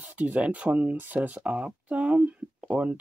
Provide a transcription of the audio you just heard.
Design von Seth Apter und